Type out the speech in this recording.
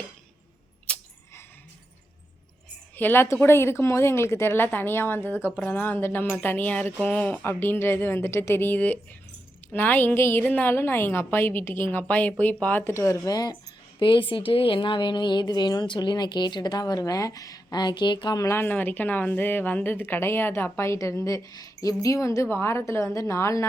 எல்லாத்து கூட இருக்கும்போது எங்களுக்கு தெரில, தனியாக வந்ததுக்கப்புறம் தான் வந்து நம்ம தனியாக இருக்கோம் அப்படின்றது வந்துட்டு தெரியுது. நான் இங்கே இருந்தாலும் நான் எங்கள் அப்பாயி வீட்டுக்கு எங்கள் அப்பாயை போய் பார்த்துட்டு வருவேன். பேசிட்டு என்ன வேணும் ஏது வேணும்னு சொல்லி நான் கேட்டுட்டு தான் வருவேன். கேட்காமலாம் இன்ன வரைக்கும் நான் வந்து வந்தது கிடையாது அப்பாயிட்டேருந்து. எப்படியும் வந்து வாரத்தில் வந்து 4 நாள்.